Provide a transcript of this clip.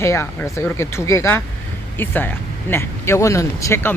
해요. 그래서 이렇게 두 개가 있어요. 네, 요거는 제 겁니다.